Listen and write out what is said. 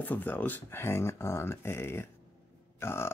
Both of those hang on a